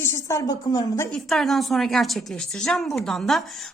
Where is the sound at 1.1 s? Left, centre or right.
Centre.